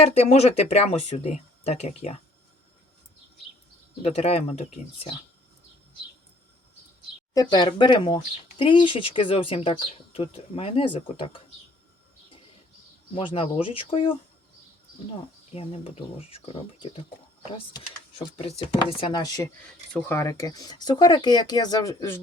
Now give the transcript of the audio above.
Терти можете прямо сюди, так як я. Дотираємо до кінця. Тепер беремо трішечки зовсім так тут майонезику, так. Можна ложечкою. Ну, я не буду ложечку робити отаку. Раз, щоб прицепилися наші сухарики. Сухарики, як я завжди.